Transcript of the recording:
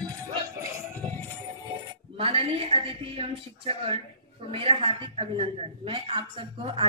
माननीय अतिथि एवं शिक्षकगण को मेरा हार्दिक अभिनंदन। मैं आप सबको।